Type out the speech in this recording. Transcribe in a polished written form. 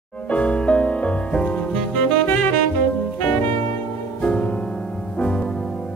(no speech)